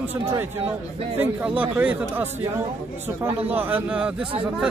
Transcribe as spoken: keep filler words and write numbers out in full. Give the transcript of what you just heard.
Concentrate, you know, think Allah created us, you know, subhanallah, and uh, this is a test.